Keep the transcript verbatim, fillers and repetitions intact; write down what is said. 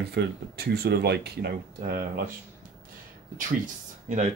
For two sort of like, you know, uh, like treats, you know.